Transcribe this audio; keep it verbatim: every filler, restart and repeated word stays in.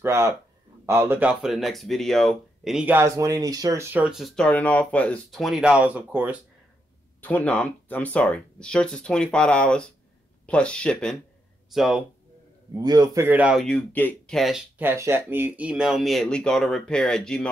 Subscribe. Uh, look out for the next video. And you guys want any shirts? Shirts are starting off, but it's twenty dollars, of course. twenty. No, I'm I'm sorry. The shirts is twenty-five dollars plus shipping. So we'll figure it out. You get cash, cash at me. Email me at leak auto repair at gmail.